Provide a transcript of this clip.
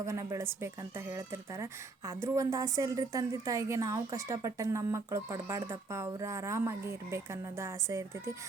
ಬೆಳೆಸ್ಬೇಕಂತ ಹೇಳ್ತಿರ್ತಾರೆ. ಆದರೂ ಒಂದು ಆಸೆ ಅಲ್ರಿ ತಂದೆ ತಾಯಿಗೆ, ನಾವು ಕಷ್ಟಪಟ್ಟಂಗೆ ನಮ್ಮ ಮಕ್ಕಳು ಪಡಬಾರ್ದಪ್ಪ, ಅವ್ರು ಆರಾಮಾಗಿ ಇರ್ಬೇಕು ಅನ್ನೋದು ಆಸೆ ಇರ್ತೈತಿ.